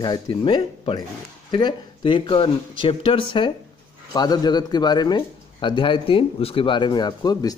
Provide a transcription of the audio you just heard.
अध्याय 3 में पढ़ेंगे। ठीक है, तो एक चैप्टर्स है पादप जगत के बारे में, अध्याय 3, उसके बारे में आपको।